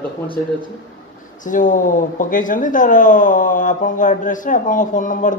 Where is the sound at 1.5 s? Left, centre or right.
Left.